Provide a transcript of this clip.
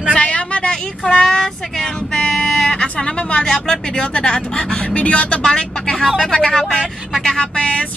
Saya mah da ikhlas sekian teh. Asana mah moal di-upload video teh da atuh. Ah, video teh balik pakai HP, pakai HP, pakai HP.